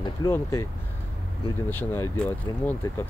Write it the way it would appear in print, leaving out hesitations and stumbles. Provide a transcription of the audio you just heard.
Пленкой. Люди начинают делать ремонты, как